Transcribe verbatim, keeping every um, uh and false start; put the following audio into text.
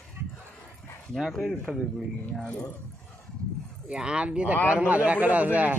ત્યાં કઈ રીતે ખબર પડી ગઈ? ત્યાં એ આમ બી તો ઘરમાં જ રખડે છે.